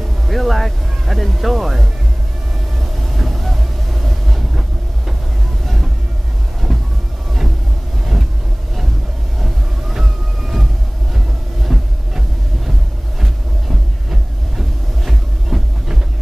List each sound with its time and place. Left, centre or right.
0.3 s speech: centre
2.8 s train: centre
6.6 s train: centre
9.4 s vehicle: centre
11.6 s heart murmur: centre
14.6 s a sound: centre